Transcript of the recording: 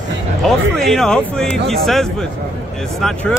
Hopefully, he says, but it's not true.